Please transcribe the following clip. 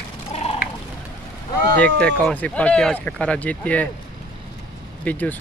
देखते हैं कौन सी पार्टी आज का कारा जीतती है। बिज्जू।